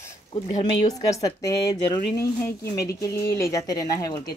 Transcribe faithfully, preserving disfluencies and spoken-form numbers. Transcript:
खुद घर में यूज़ कर सकते हैं, ज़रूरी नहीं है कि मेडिकली ले जाते रहना है बोल के।